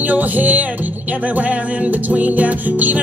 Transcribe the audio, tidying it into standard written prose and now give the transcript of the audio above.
Your head and everywhere in between, yeah. Even.